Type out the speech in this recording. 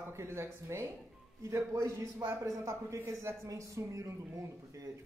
Com aqueles X-Men e depois disso vai apresentar por que que esses X-Men sumiram do mundo, porque, tipo,